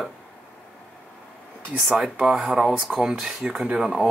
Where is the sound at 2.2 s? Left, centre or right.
Centre.